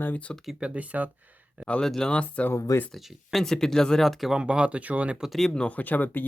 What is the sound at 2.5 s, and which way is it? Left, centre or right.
Speech, left.